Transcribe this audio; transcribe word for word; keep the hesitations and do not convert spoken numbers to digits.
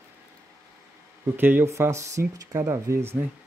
Porque aí eu faço cinco de cada vez, né?